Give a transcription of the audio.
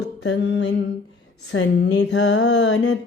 തങ്ങൻ സന്നിധാന.